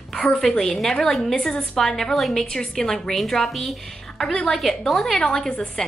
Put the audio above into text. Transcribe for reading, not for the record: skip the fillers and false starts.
Perfectly. It never like misses a spot, it never like makes your skin like raindroppy. I really like it. The only thing I don't like is the scent.